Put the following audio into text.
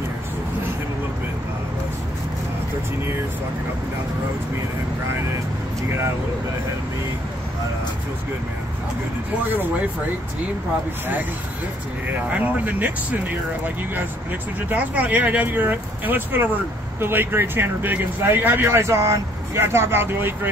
Years. Him a little bit less. 13 years, fucking up and down the roads, me and him grinding. He got out a little bit ahead of me. But it feels good, man. Feels good to plugging away for 18, probably tagging for 15. Yeah. I remember the Nixon era, like you guys, Nixon. Just talk about AIW era, and let's go over the late great Chandler Biggins. I have you guys on. You got to talk about the late great.